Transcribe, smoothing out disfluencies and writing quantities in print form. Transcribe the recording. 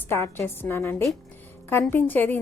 Start చేస్తున్నానండి. కనిపించేది.